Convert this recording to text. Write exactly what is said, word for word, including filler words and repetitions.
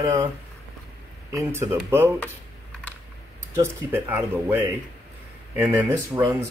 Into the boat. Just keep it out of the way. And then this runs